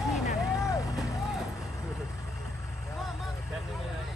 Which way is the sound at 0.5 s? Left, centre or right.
Centre.